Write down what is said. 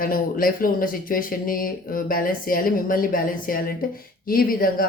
తను లైఫ్లో ఉన్న సిచ్యువేషన్ని బ్యాలెన్స్ చేయాలి, మిమ్మల్ని బ్యాలెన్స్ చేయాలంటే ఈ విధంగా.